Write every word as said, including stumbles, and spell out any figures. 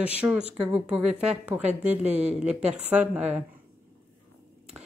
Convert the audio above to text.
Choses que vous pouvez faire pour aider les, les personnes. Euh,